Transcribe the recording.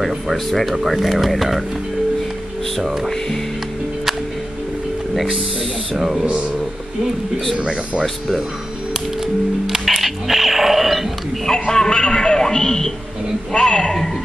Megaforce Red or Gokai Red or so next, so Super Megaforce Blue. Super Megaforce Blue.